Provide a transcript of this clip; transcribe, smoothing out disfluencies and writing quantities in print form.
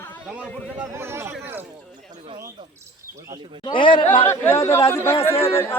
রাজীব ভাই আছে।